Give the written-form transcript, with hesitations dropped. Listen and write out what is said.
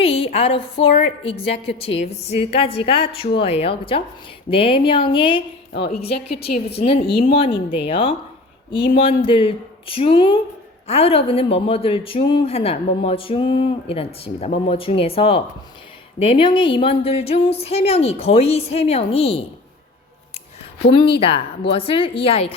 Out of four executives까지가 주어예요. 그죠? 네 명의 executives는 임원인데요. 임원들 중 out of는 뭐뭐들 중 하나, 뭐뭐 중 이런 뜻입니다. 뭐뭐 중에서 네 명의 임원들 중 세 명이, 거의 세 명이 봅니다. 무엇을? EI.